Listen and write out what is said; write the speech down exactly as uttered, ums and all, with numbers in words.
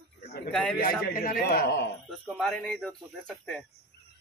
कहीं भी सांप के तो उसको मारे नहीं दोस्तों, देख सकते हैं।